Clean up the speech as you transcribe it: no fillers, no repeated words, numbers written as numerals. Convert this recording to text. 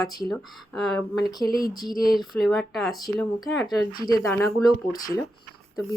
ছিল, মানে খেলেই জিরের ফ্লেভারটা আসছিলো মুখে, আর জিরে দানাগুলোও পড়ছিল। তো।